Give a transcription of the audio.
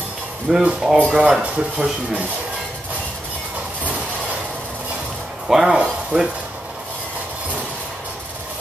Move. Oh god, quit pushing me. Wow, quit.